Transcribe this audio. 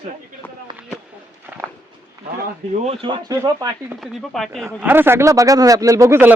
अरे सगळं बघायचं आहे आपल्याला, बघू चला.